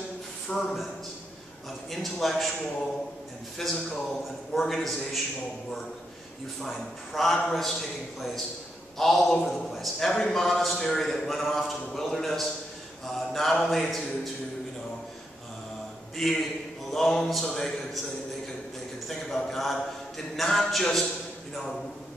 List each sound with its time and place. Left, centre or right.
0.5 s a man's voice: left
1.9 s a man's voice: centre
6.6 s a man's voice: centre
8.9 s a man's voice: centre
13.0 s mantra: centre
16.2 s a man's voice: centre
16.9 s a sound: centre
17.6 s a man's voice: centre
19.0 s mantra: centre